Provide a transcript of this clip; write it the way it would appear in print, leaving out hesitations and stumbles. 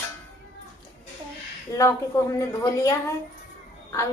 लौकी को हमने धो लिया है। अब।